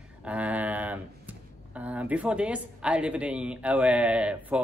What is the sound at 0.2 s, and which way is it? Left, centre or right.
Speech, centre.